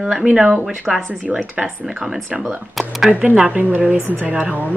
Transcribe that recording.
Let me know which glasses you liked best in the comments down below. I've been napping literally since I got home.